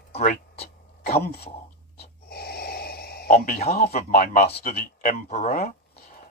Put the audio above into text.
Great comfort. On behalf of my master the Emperor,